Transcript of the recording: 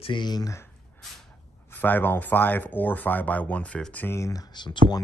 5 on 5 or 5 by 115, some 20.